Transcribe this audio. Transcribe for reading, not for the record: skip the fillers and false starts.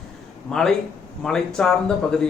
மலை சார்ந்த பகுதி.